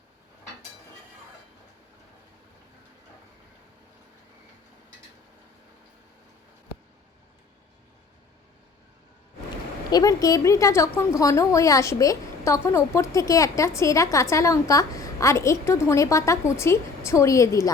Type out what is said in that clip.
এবার গ্রেভিটা যখন ঘন হয়ে আসবে তখন ওপর থেকে একটা চেরা কাঁচা লঙ্কা আর একটু ধনেপাতা কুচি ছড়িয়ে দিলাম।